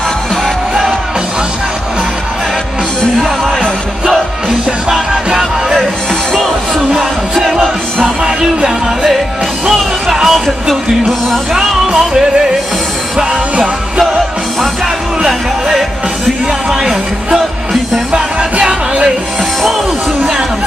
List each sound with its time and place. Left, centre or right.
5.4 s music: centre
7.0 s music: centre
8.2 s music: centre
10.2 s music: centre
11.5 s music: centre
18.1 s music: right